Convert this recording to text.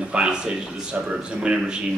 The final stages of the suburbs, and Wind and Regine.